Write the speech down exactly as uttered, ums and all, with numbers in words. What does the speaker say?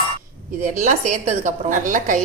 இதெல்லாம் சேர்த்ததுக்கப்புறம் நல்லா கை.